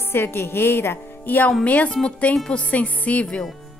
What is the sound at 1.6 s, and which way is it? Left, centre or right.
Music, left.